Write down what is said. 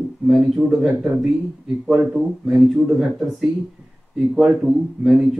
Magnitude of vector B equal to magnitude of vector C equal to magnitude।